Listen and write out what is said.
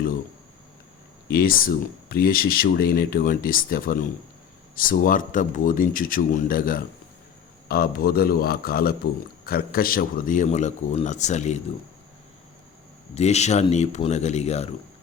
యేసు ప్రియ శిష్యుడైనటువంటి Stephen సువార్త బోధించుచు ఉండగా ఆ బోధలు ఆ కాలపు కర్కశ హృదయములకు నచ్చలేదు. ద్వేషాన్ని పూనగలిగారు.